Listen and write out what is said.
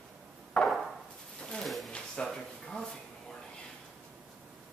I really need to stop drinking coffee in the morning.